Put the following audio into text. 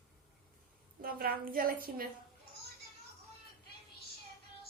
Dobra, gdzie lecimy? Kurde, mogłoby mi się.